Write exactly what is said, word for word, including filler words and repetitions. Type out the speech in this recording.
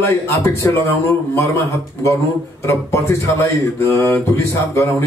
अपेक्षा लगाउनु, मर्माहत गर्नु र प्रतिष्ठालाई धुलिसात गराउने।